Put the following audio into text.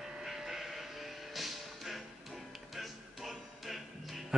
(no speech)